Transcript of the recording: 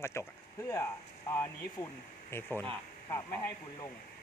กระจกอ่ะ เพื่อหนีฝุ่น มีฝุ่น ครับไม่ให้ฝุ่นลง